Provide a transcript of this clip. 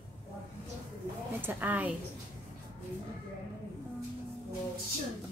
Letter I.